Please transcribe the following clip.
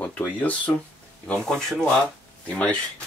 Enquanto isso, vamos continuar. Tem mais.